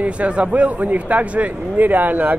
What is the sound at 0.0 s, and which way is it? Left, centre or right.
Speech, right.